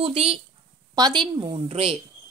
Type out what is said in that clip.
13.